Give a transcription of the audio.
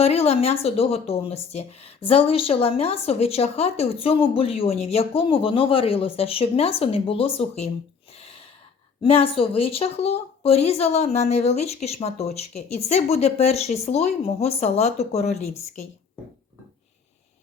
Варила м'ясо до готовності. Залишила м'ясо вичахати у цьому бульйоні, в якому воно варилося, щоб м'ясо не було сухим. М'ясо вичахло, порізала на невеличкі шматочки. І це буде перший слой мого салату королівський.